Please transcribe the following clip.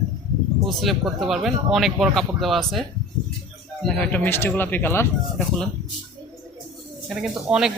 Full sleeve করতে পারবেন, অনেক বড় কাপড় দেওয়া আছে। দেখো একটা মিষ্টি গোলাপি কালার, এটা খুলেন। এটা কিন্তু অনেক।